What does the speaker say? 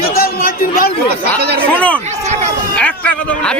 শুনুন, একটা কথা বলি।